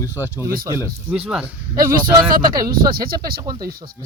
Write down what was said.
विश्वास ठेवून जर केलं. विश्वास. विश्वास. ए, विश्वास आता काय विश्वास, ह्याच्यापेक्षा कोणता विश्वास?